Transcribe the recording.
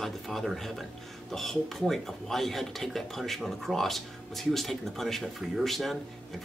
The Father in heaven. The whole point of why he had to take that punishment on the cross was he was taking the punishment for your sin and